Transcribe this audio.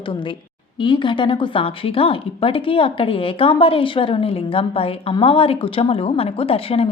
ఈ ఘటనకు సాక్షిగా ఇప్పటికీ అక్కడి ఏకాంబరేశ్వరుని లింగంపై అమ్మవారి కుచములు మనకు దర్శనమి.